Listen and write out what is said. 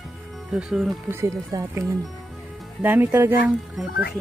Susunog po sila sa ating ano. Dami talagang, ay po si